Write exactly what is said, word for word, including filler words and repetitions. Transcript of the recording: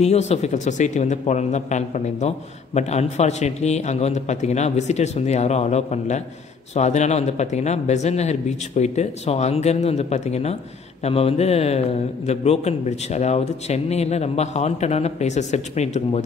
தியோசோஃபிக்கல் society வந்து போகலான்னு தான் பிளான் பண்ணியிருந்தோம். பட் அன்ஃபார்ச்சுனேட்லி அங்கே வந்து பார்த்திங்கன்னா விசிட்டர்ஸ் வந்து யாரும் அலோவ் பண்ணல. ஸோ அதனால் வந்து பார்த்திங்கன்னா பெசன்ட் நகர் பீச் போயிட்டு, ஸோ அங்கேருந்து வந்து பார்த்திங்கன்னா நம்ம வந்து இந்த புரோக்கன் பிரிட்ஜ், அதாவது சென்னையில் ரொம்ப ஹாண்டடான பிளேசஸ் சர்ச் பண்ணிகிட்டு இருக்கும்போது.